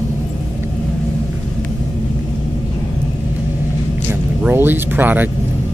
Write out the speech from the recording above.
And the Rollease product.